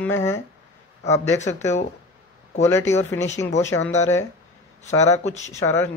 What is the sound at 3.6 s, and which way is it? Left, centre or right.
Speech, centre.